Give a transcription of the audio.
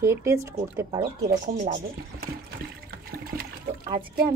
খেয়ে টেস্ট করতে পারো কীরকম লাগে। তো আজকে আমি